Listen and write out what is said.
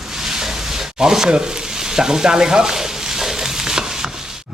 พร้อมเสิร์ฟจัดลงจานเลยครับ